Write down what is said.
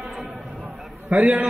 Haryana.